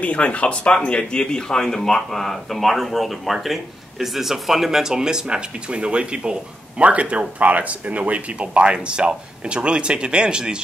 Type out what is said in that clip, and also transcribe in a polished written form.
Behind HubSpot and the idea behind the modern world of marketing is there's a fundamental mismatch between the way people market their products and the way people buy and sell. And to really take advantage of these